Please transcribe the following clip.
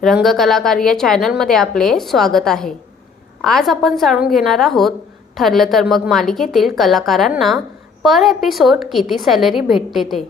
रंगकलाकार या चॅनलमध्ये आपले स्वागत आहे. आज आपण जाणून घेणार आहोत ठरलं तर मग मालिकेतील कलाकारांना पर एपिसोड किती सॅलरी भेटते ते.